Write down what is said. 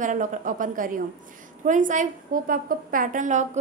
वाला lock open कर रही हूँ। Friends, I hope आपको पैटर्न लॉक।